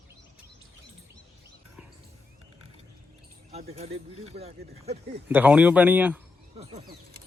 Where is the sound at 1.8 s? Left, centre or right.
Centre.